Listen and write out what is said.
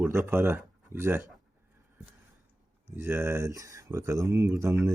Burada para. Güzel. Güzel. Bakalım buradan ne